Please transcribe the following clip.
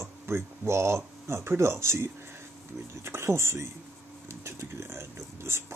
Brick rock. Not pretty see. Closely to the end of this.